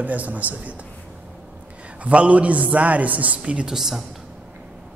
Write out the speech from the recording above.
Através da nossa vida. Valorizar esse Espírito Santo.